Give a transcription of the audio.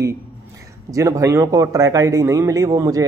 जिन भाइयों को track ID नहीं मिली वो मुझे